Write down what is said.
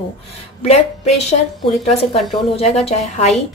Blood pressure पूरी तरह से कंट्रोल हो जाएगा, चाहे हाई।